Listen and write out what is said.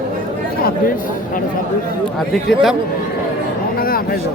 26, 26.5। আর বিক্রির দাম? 28।